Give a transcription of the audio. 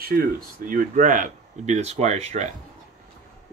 Choose that you would grab would be the Squier Strat.